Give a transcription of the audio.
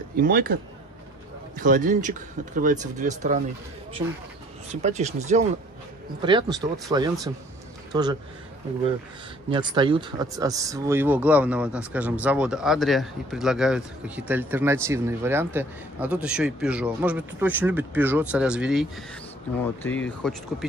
И мойка, холодильничек открывается в две стороны. В общем, симпатично сделано. Приятно, что вот словенцы тоже как бы не отстают от своего главного, так скажем, завода Адрия и предлагают какие-то альтернативные варианты. А тут еще и Peugeot. Может быть, тут очень любит Peugeot, царя зверей, вот, и хочет купить.